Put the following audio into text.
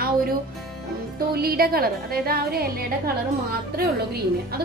ആ ഒരു തൊലിയുടെ കളർ, അതായത് ആ ഒരു ഇലയുടെ കളർ മാത്രമേ ഉള്ളൂ ഗ്രീന്. അത്.